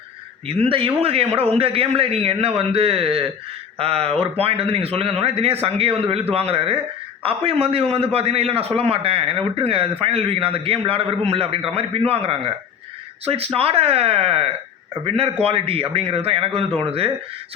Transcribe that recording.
இந்த இவங்க கேமோட உங்கள் கேமில் நீங்கள் என்ன வந்து ஒரு பாயிண்ட் வந்து நீங்கள் சொல்லுங்கன்னு சொன்னால் தினேஷ் அங்கேயே வந்து வெளுத்து வாங்குறாரு. அப்பயும் வந்து இவங்க வந்து பார்த்தீங்கன்னா, இல்லை நான் சொல்ல மாட்டேன், என்னை விட்டுருங்க, அது ஃபைனல் வீக், நான் அந்த கேம் விளையாட விருப்பம் இல்லை அப்படின்ற மாதிரி பின்வாங்குறாங்க. So it's not a winner quality அப்படிங்கிறது தான் எனக்கு வந்து தோணுது.